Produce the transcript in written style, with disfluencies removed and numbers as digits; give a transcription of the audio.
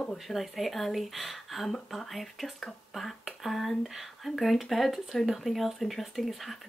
Or should I say early, but I have just got back and I'm going to bed, so nothing else interesting is happening.